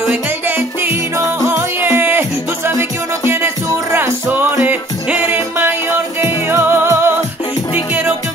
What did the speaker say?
En el destino, oye, tú sabes que uno tiene sus razones. Eres mayor que yo, te quiero que.